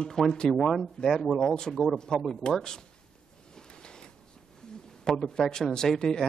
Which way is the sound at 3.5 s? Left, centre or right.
Centre.